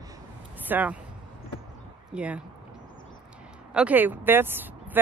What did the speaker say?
So, yeah. Okay, that's